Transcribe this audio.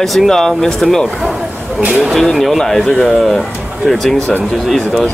开心的啊，Mr. Milk，我觉得就是牛奶这个精神，就是一直都是。